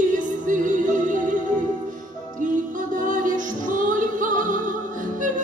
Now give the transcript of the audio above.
Ты подаришь только.